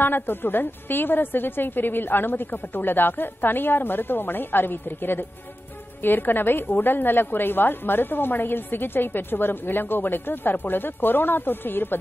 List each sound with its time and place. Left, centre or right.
0.0 s a woman's voice: left